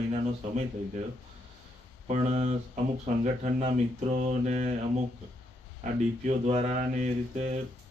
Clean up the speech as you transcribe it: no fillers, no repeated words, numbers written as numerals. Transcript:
મહિનાનો સમય થઈ ગયો, પણ અમુક સંગઠનના મિત્રોને અમુક આ ડીપીઓ દ્વારા ને એ રીતે.